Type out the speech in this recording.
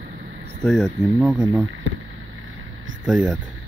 Стоят немного, но стоят.